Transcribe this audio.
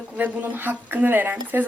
Ve bunun hakkını veren Sezen.